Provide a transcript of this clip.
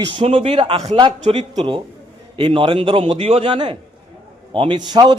বিশ্বনবীর আখলাক চরিত্র এই নরেন্দ্র মোদীও জানে, অমিত শাহও।